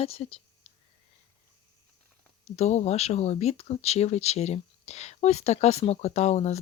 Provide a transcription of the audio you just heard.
До вашого обіду чи вечері. Ось така смакота у нас.